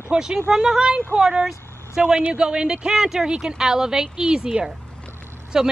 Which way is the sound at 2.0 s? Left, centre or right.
Right.